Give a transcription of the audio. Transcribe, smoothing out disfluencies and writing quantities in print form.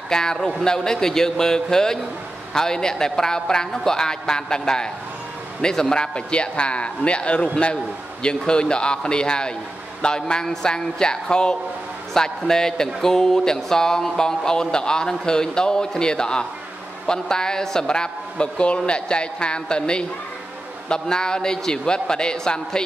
ការរស់នៅនេះគឺយើងមើលឃើញហើយ អ្នកដែលប្រើប្រាស់នោះក៏អាចបានដឹងដែរ។ នេះសម្រាប់បញ្ជាក់ថាអ្នករស់នៅយើងឃើញដល់អស់គ្នាហើយ ដោយម៉ាំងសាំងចក្ខុ សាច់ភ្នែកទាំងគូទាំងសងបងប្អូនទាំងអស់ហ្នឹងឃើញដូចគ្នាទាំងអស់។ ប៉ុន្តែសម្រាប់បុគ្គលអ្នកចែកឋានទៅនេះ ដំណើរនៃជីវិតបដិសន្ធិ។